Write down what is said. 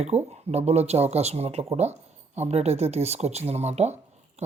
మీకు డబ్బులు వచ్చే అవకాశం ఉన్నట్లు కూడా అప్డేట్ అయితే తీసుకొచ్చిందనమాట.